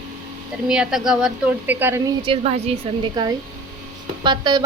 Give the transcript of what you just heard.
तर मी आता गवार तोडते, कारण ह्याचीच भाजी आहे संध्याकाळी. पातळ.